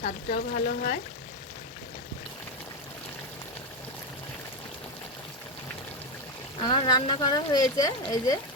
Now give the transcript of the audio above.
স্বাদটাও ভালো হয়। আমার রান্না করা হয়েছে, এই যে।